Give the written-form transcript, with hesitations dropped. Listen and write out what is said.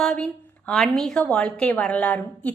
ஆன்மீக வாழ்க்கை வரலாறும்.